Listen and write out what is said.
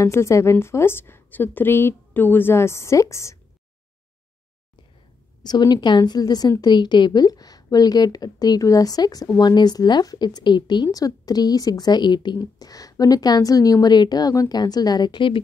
Cancel 7 first. So 3 2s are 6. So when you cancel this in 3 table, we'll get 3 2s are 6, 1 is left, it's 18. So 3 6 are 18. When you cancel numerator, I'm going to cancel directly.